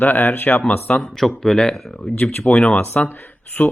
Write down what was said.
Eğer şey yapmazsan, çok böyle cıp cıp oynamazsan su.